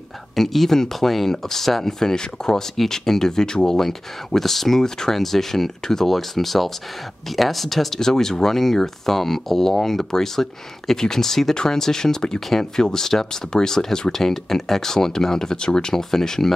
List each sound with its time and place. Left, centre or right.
0.4 s speech: centre
15.9 s speech: centre